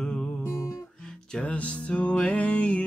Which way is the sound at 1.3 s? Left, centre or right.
Centre.